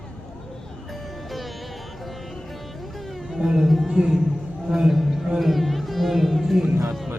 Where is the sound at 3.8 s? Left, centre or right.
Centre.